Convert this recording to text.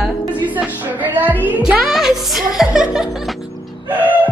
You said sugar daddy? Yes!